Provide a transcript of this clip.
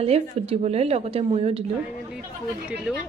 Foot দিবলৈ, লগতে ময়ো দিলোঁ। ফাইনেলি ফুট দিলোঁ।